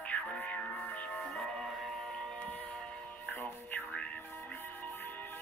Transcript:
Treasures bright. Come dream with me.